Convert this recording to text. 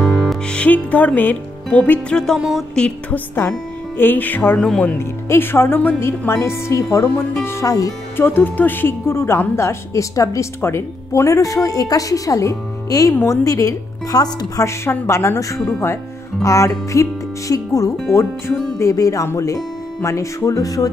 শিখ ধর্মের পবিত্রতম তীর্থস্থান এই স্বর্ণ মন্দির। এই স্বর্ণ মন্দির মানে শ্রী হরমন্দির সাহিব চতুর্থ শিখ গুরু রামদাস এস্টাবলিশড করেন। 1581 সালে এই মন্দিরের ফার্স্ট ভার্সান বানানো শুরু হয়, আর ফিফথ শিখ গুরু অর্জুন দেবের আমলে মানে 1600।